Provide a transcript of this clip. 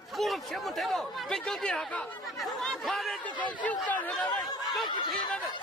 बर' फिसा मोनथाय दं, बे जोंनि हाखा। भारत जिउ दान होनानै गावखौ थैनानै।